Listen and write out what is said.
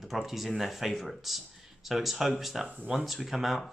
The property's in their favourites. So it's hopes that once we come out